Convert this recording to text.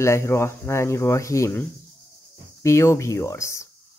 রহমান রহিম। প্রিয় ভিউয়ার্স,